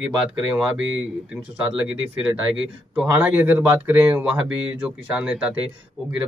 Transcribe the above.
की बात करें वहाँ भी 307 लगी थी, फिर हटाई गई। टोहाना की अगर बात करें वहाँ भी जो किसान नेता थे वो